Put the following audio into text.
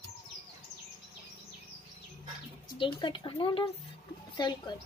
Then cut another circle.